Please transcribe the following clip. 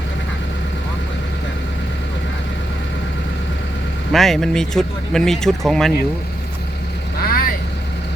ก็ไม่หักเพราะว่าเปิดมันจะ ลงได้ ไม่ มันมีชุดของมันอยู่ ไม่